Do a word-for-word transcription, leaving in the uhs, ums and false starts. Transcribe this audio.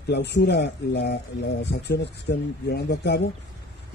Clausura la, las acciones que estén llevando a cabo.